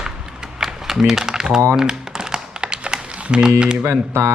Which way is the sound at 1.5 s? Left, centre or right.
Centre.